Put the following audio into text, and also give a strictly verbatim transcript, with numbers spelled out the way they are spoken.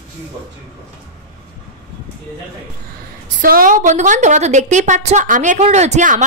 So বন্ধুগণ, তোমরা তো দেখতেই পাচ্ছ আমি এখন রয়েছি আমার।